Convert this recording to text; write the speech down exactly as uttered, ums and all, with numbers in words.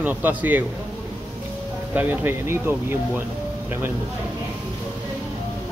No está ciego. Está bien rellenito, bien bueno, tremendo.